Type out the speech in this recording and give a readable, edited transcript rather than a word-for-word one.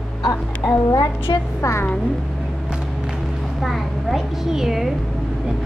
Electric fan right here.